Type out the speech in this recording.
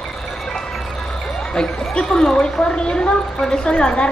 Ay. Es que como voy corriendo, por eso lo agarro.